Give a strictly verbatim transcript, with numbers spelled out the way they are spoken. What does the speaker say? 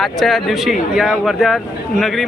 आजच्या दिवशी या वर्धा नगरी.